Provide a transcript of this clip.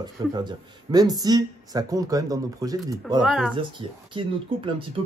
Je préfère dire. Même si ça compte quand même dans nos projets de vie. Voilà, faut se dire ce qui est. Qui est notre couple un petit peu.